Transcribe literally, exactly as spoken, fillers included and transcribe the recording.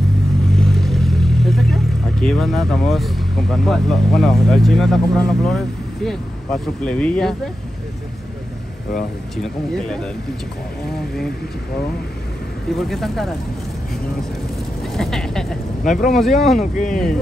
¿Este qué? Aquí, banda, estamos comprando flores. Bueno, el chino está comprando flores. Sí. Para su plebilla. ¿Este? Pero el chino como que le da el pinche codo, bien pinche codo. ¿Y por qué tan caras? No sé. ¿No hay promoción o qué?